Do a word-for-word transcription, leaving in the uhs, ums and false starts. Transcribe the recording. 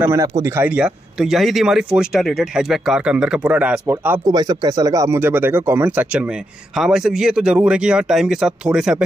मैंने आपको दिखाई दिया। तो यही थी हमारी four star rated hatchback car का अंदर का पूरा डैशबोर्ड। आपको भाई साहब कैसा लगा आप मुझे बताइएगा कमेंट सेक्शन में। हाँ भाई साहब ये तो जरूर है कि यहाँ टाइम के साथ थोड़े से यहाँ पे।